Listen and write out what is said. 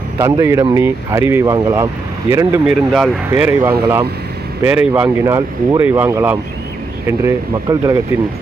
தந்தையிடம் நீ அறிவை வாங்கலாம், இரண்டும் இருந்தால் பேரை வாங்கலாம், பேரை வாங்கினால் ஊரை வாங்கலாம் என்று மக்கள் திலகத்தின்.